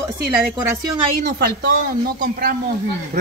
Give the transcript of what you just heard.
Sí, la decoración ahí nos faltó, no compramos.